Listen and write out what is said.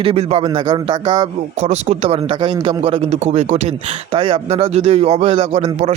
Table পাবেন না, কারণ টাকা খরচ করতে পারেন, টাকা ইনকাম করা কিন্তু খুবই কঠিন। তাই আপনারা যদি অবহেলা করেন।